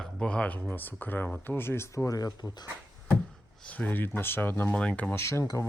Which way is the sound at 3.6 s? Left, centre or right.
Centre.